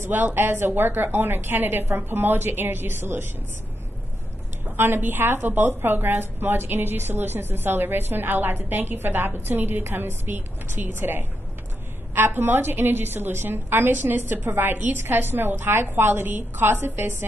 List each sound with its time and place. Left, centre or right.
0.1 s a woman's voice: right
4.7 s a woman's voice: right